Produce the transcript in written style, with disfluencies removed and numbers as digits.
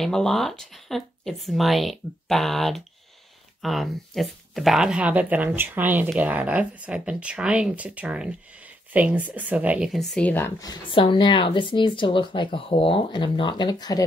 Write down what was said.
A lot. It's the bad habit that I'm trying to get out of. So I've been trying to turn things so that you can see them. So now this needs to look like a hole, and I'm not going to cut it.